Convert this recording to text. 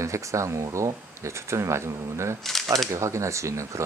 색상으로 초점이 맞은 부분을 빠르게 확인할 수 있는 그런.